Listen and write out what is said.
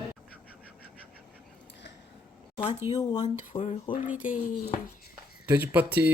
What you want for holiday? 돼지 파티.